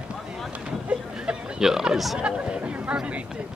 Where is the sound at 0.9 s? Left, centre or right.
Right.